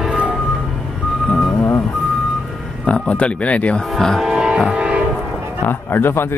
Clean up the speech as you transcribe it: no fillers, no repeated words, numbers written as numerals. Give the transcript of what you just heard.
啊，我到里边来点嘛，耳朵放这里。